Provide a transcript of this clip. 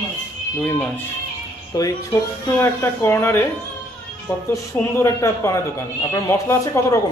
2 মাস। তো এই ছোট্ট একটা কর্নারে কত সুন্দর একটা পানের দোকান। আপনার মশলা আছে কত রকম?